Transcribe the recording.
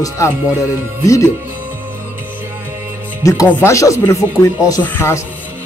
Her modeling video. The curvaceous beautiful queen also has